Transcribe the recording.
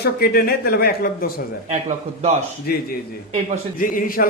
কেটে নেয় তাহলে ভাই 1,10,000। 1,10,000। জি জি জি। এই পাশে জি ইনশাল্লাহ।